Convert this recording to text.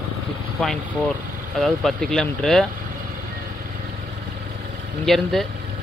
6.4, அதாவது 10 கிலோமீட்ரு. இங்கேருந்து.